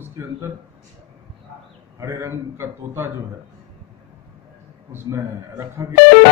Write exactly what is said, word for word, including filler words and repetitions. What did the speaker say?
उसके अंदर हरे रंग का तोता जो है उसमें रखा गया।